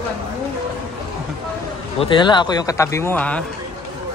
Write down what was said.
Buti na lang ako yung katabi mo ha.